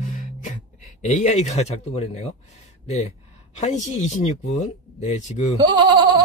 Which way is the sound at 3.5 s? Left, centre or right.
Left.